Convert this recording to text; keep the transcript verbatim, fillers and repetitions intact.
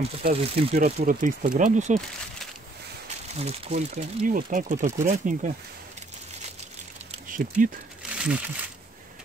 Показывает температура триста градусов. Или сколько. И вот так вот аккуратненько шипит. Значит,